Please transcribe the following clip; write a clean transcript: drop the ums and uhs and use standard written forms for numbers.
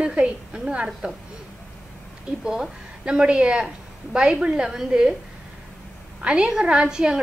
ஆளுகைன்னு அர்த்தம். இப்போ நம்முடைய பைபிள்ல வந்து அநேக ராஜ்யங்கள்.